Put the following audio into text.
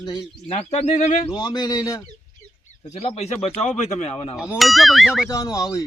નહીં. નાખતા જ નહીં તમે? નોમે નહીં ને. તો કેટલા પૈસા બચાવો ભાઈ તમે આવા ના આવા. આમાં વળી ક્યાં પૈસા બચાવવાનું આવે?